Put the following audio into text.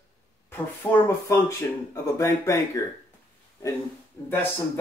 perform a function of a bank banker and invest some